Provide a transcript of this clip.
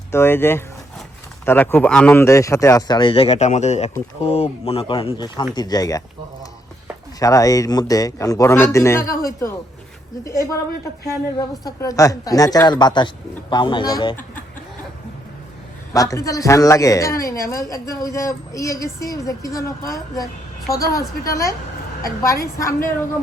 তো এই যে তারা খুব আনন্দের সাথে আছে। আর এই জায়গাটা আমাদের এখন খুব মনে করেন যে শান্তির জায়গা সারা এর মধ্যে, কারণ গরমের দিনে জায়গা হইতো যদি এই বরাবর একটা ফ্যানের ব্যবস্থা করে হ্যাঁ, দিতেন তাই। ন্যাচারাল বাতাস পাও না এই জায়গায়, আপনি তাহলে ফ্যান লাগে। দেখেনই না, আমি একদিন ওই যে ইয়ে গেছি, ওই যে কি যেন কয় যে সদর হসপিটালে এক বাড়ির সামনে এরকম।